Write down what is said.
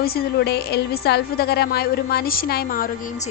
അനുഭവിച്ചതിലൂടെ Elvis അത്ഭുതകരമായ ഒരു മനുഷ്യനായി മാറുകയും ചെയ്തു.